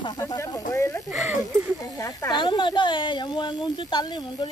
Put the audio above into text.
Tao nó có mua ngon chứ tao đi mình có.